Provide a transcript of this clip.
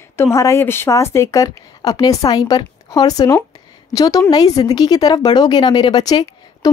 तुम्हारा ये विश्वास देखकर अपने साईं पर। और सुनो, जो तुम नई ज़िंदगी की तरफ बढ़ोगे ना मेरे बच्चे, तुम।